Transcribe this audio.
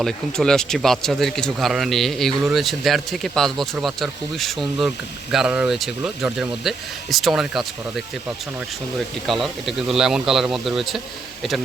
আলাইকুম, চলে আসছি বাচ্চাদের কিছু গারারা নিয়ে। এইগুলো রয়েছে 1.5 থেকে 5 বছর বাচ্চার খুবই সুন্দর গারারা রয়েছে। এগুলো জর্জের মধ্যে স্টোনের কাজ করা, দেখতে পাচ্ছেন অনেক সুন্দর একটি কালার। এটা কিন্তু লেমন কালারের মধ্যে রয়েছে। এটা।